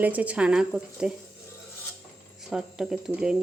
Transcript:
বলেছে ছানা করতে, সরটাকে তুলে।